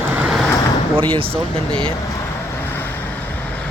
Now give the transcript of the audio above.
4 years old, ang liit.